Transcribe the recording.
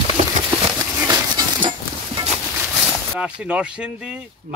আসছি নরসিংদী।